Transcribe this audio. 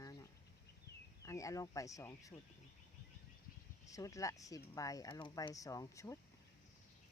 เนาะ อันนี้เอาลงไปสองชุด ชุดละ 10 ใบ เอาลงไปสองชุด